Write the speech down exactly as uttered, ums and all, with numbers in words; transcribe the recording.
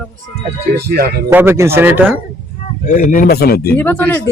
কবে কিনছেন এটা? এই নির্বাচনের দিন। নির্বাচনের।